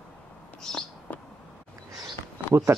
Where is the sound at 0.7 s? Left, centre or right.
Centre.